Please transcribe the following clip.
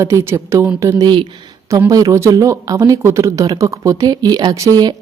చెప్తూ ఉంటుంది. 90 రోజుల్లో అవని కూతురు దొరకకపోతే ఈ అక్షయే.